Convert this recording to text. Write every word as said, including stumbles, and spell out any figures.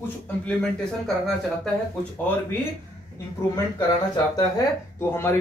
कुछ इम्प्लीमेंटेशन कराना चाहता है, कुछ और भी इंप्रूवमेंट कराना चाहता है, तो हमारे।